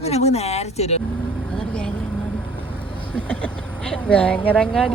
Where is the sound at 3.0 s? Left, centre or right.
Centre.